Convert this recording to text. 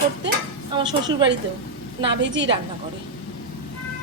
করতে, আমার শ্বশুর বাড়িতেও না ভেজেই রান্না করে।